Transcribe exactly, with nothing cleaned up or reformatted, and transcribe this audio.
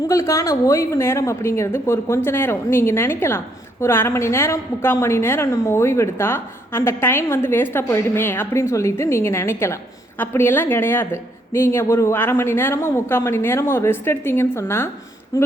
உங்களுக்கான ஓய்வு நேரம் அப்படிங்கிறது ஒரு கொஞ்ச நேரம் நீங்கள் நினைக்கலாம், ஒரு அரை மணி நேரம் முக்கால் மணி நேரம் நம்ம ஓய்வு எடுத்தால் அந்த டைம் வந்து வேஸ்ட்டாக போயிடுமே அப்படின்னு சொல்லிட்டு நீங்கள் நினைக்கலாம். அப்படியெல்லாம் கிடையாது. நீங்கள் ஒரு அரை மணி நேரமோ முக்கால் மணி நேரமோ ரெஸ்ட் எடுத்தீங்கன்னு சொன்னால்.